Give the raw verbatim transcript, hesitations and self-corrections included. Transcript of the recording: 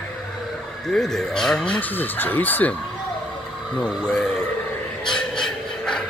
There they are. How much is this, Jason? No way.